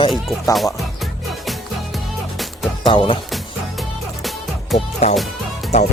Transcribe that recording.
อีกกกเต่าอะ กกเต่าเนาะ กกเต่าเต่า